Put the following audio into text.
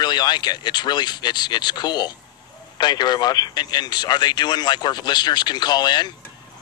Really like it. It's really, it's cool. Thank you very much. And are they doing like where listeners can call in?